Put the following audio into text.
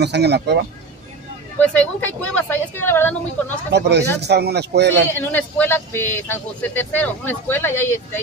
¿No están en la cueva? Pues según que hay cuevas ahí, es que yo la verdad no muy conozco. No, pero decís que estaban en una escuela. Sí, en una escuela de San José Tercero, una escuela y ahí.